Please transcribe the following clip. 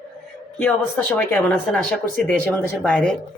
কি অবস্থা, সবাই কেমন আছেন? আশা করছি দেশ এবং দেশের বাইরে।